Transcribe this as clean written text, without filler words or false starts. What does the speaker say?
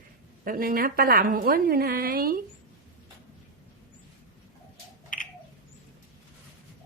แป๊บนึงนะปลาหลามของอ้วนอยู่ไหน